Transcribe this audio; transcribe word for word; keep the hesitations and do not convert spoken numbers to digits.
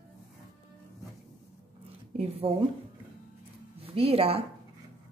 E vou virar.